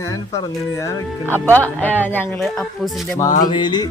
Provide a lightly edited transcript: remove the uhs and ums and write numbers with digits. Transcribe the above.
ഞാൻ പറഞ്ഞു, ഞാൻ അപ്പൊ ഞങ്ങള് അപ്പൂസിന്റെ മാവേലി.